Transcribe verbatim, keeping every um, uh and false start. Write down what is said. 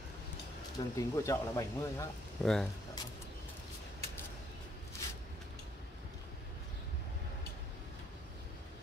Đường kính của chậu là bảy mươi đó. Vâng.